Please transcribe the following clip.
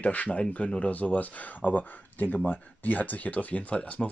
Schneiden können oder sowas. Aber ich denke mal, die hat sich jetzt auf jeden Fall erstmal